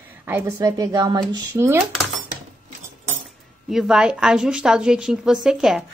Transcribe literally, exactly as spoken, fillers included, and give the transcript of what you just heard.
Aí, você vai pegar uma lixinha e vai ajustar do jeitinho que você quer.